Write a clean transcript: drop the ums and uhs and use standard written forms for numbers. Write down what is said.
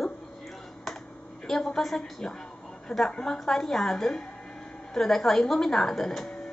E eu vou passar aqui, ó, pra dar uma clareada, pra dar aquela iluminada, né?